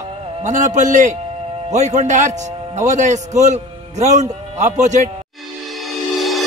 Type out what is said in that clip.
Madanapalle Boyakonda arch Navodaya school ground opposite.